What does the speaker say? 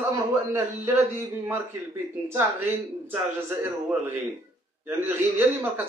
الأمر هو ان اللي غادي يماركي البيت نتاع الجزائر هو الغين، يعني الغين هي اللي ماركات.